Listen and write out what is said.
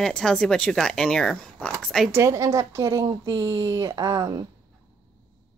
And it tells you what you got in your box. I did end up getting the